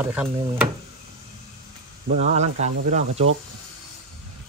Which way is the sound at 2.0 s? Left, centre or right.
Centre.